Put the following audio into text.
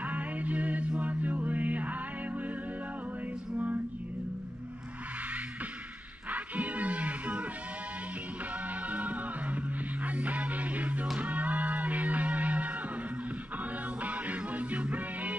I just walked away, I will always want you. I came in like a wrecking ball. I never hit so hard in love. All I wanted was to break.